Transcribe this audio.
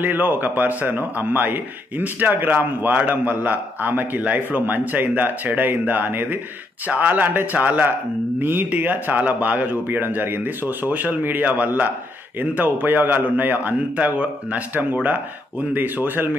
ఫ్యామిలీలో ఒక పర్సన్ అమ్మాయి ఇన్స్టాగ్రామ్ వాడడం వల్ల ఆమెకి లైఫ్లో మంచి అయిందా చెడయిందా అనేది చాలా అంటే చాలా నీట్గా చాలా బాగా చూపించడం జరిగింది. So social media వల్ల ఎంత ఉపయోగాలు ఉన్నాయో అంత నష్టం కూడా ఉంది. సోషల్.